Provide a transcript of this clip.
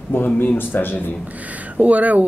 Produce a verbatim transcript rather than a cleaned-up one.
مهمين واستعجاليين. هو راهو.